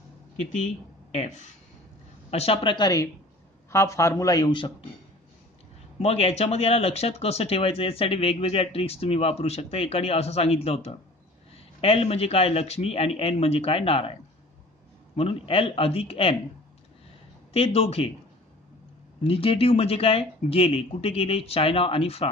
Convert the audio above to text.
किती? एफ. अशा प्रकारे हा फॉर्म्युला येऊ शकतो. मग याच्यामध्ये याला लक्षात कसं ठेवायचं, यासाठी वेगवेगळ्या ट्रिक्स तुम्ही वापरू शकता. एकाने असं सांगितलं होतं, एल म्हणजे काय? लक्ष्मी आणि एन म्हणजे काय? नारायण. म्हणून एल अधिक एन, ते दोघे निगेटिव्ह म्हणजे काय? गेले. कुठे गेले? चायना आणि फ्रान्स.